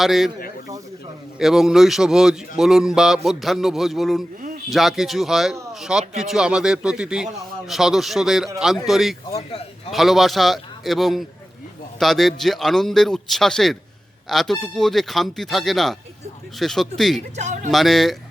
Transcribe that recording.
এবং নৈশভোজ বলুন বা মধ্যাহ্নভোজ বলুন, যা কিছু হয় সব কিছু আমাদের প্রতিটি সদস্যদের আন্তরিক ভালোবাসা এবং তাদের যে আনন্দের উচ্ছ্বাসের এতটুকুও যে খামতি থাকে না, সে সত্যি মানে।